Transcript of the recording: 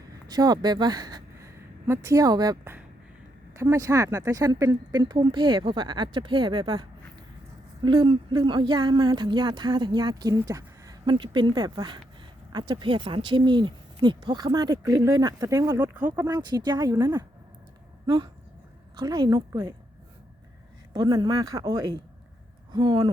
ชอบแบบว่า มาเที่ยวแบบ ธรรมชาตินะแต่ฉันเป็นภูมิแพ้เพราะว่าอาจจะแพ้แบบว่า ลืมเอายามาทั้งยาทาทั้งยากินจ้ะมันจะเป็นแบบว่า อาจจะแพ้สารเคมีนี่นี่พอเข้ามาได้กลิ่นเลยนะแสดงว่ารถเขากำลังฉีดยาอยู่นั่นน่ะ เนาะ เขาไล่นกด้วย ตอนนั้นมาค่ะอ้อยฮอ